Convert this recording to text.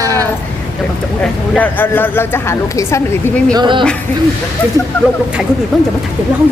จะบอกจะโอ๊ย เราจะหา location อื่นที่ไม่มีคน เราถ่ายคนอื่นบ้างอย่ามาถ่ายแต่เรา。